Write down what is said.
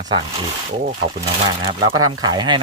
สั่งอีก โอ้ขอบคุณมากๆนะครับ เราก็ทำขายให้